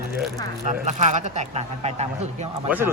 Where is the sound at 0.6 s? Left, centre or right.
Centre.